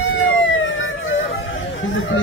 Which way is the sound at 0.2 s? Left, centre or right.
Left.